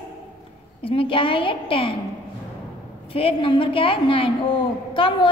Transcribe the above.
इसमें क्या है ये 10, फिर नंबर क्या है 9। ओ कम हो।